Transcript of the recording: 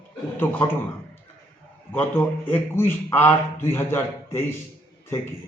উক্ত ঘটনা গত 21/8/2023 থেকে।